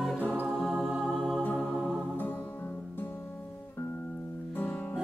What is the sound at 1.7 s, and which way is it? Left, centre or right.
Music, centre.